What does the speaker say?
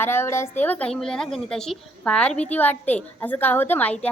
आवड असते व काही मुलांना गणिताशी फार भीती वाटते. असं का होतं माहिती?